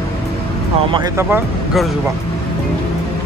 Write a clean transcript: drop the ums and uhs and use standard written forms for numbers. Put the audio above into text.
او مخې ته به ګرځو به.